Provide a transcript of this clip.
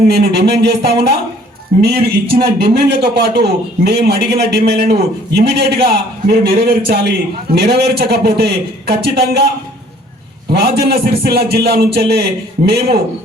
నేను డిమాండ్ చేస్తా ఉన్నా. మీరు ఇచ్చిన డిమాండ్లతో పాటు మేము అడిగిన డిమాండ్లను ఇమీడియట్ గా మీరు నెరవేర్చాలి. నెరవేర్చకపోతే ఖచ్చితంగా రాజన్న సిరిసిల్ల జిల్లా నుంచెల్లే మేము.